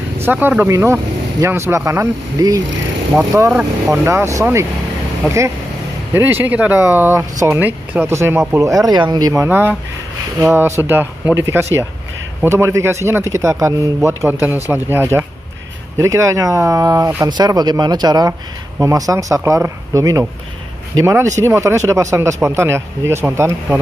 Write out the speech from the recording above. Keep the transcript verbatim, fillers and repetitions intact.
Saklar domino yang sebelah kanan di motor Honda Sonic. Oke. Jadi di sini kita ada Sonic seratus lima puluh R yang dimana uh, sudah modifikasi ya. Untuk modifikasinya nanti kita akan buat konten selanjutnya aja. Jadi kita hanya akan share bagaimana cara memasang saklar domino. Dimana di sini motornya sudah pasang gas spontan ya. Jadi gas spontan.